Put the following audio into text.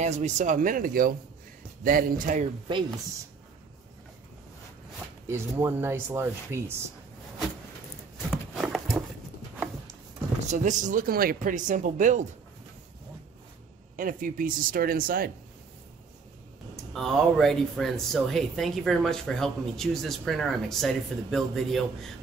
As we saw a minute ago, that entire base is one nice large piece. So this is looking like a pretty simple build. And a few pieces stored inside. Alrighty friends, so hey, thank you very much for helping me choose this printer. I'm excited for the build video.